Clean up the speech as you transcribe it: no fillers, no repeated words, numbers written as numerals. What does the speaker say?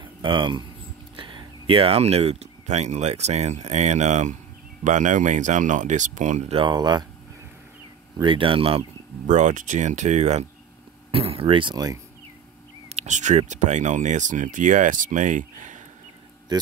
Yeah, I'm new to painting Lexan, and by no means I'm not disappointed at all. I redone my Broads Gen 2. I recently stripped the paint on this, and if you ask me, this